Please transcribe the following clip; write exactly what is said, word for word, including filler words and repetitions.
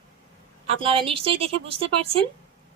আপনারা নিশ্চয়ই দেখে বুঝতে পারছেন।